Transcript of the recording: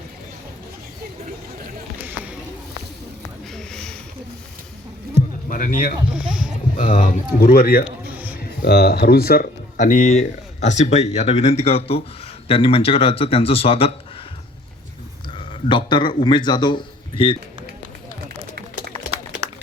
माननीय गुरुवर्य हरुण सर आणि आसिफभाई यांना विनंती करतो, त्यांनी मंचावर यायचं. त्यांचं स्वागत डॉक्टर उमेश जाधव हे.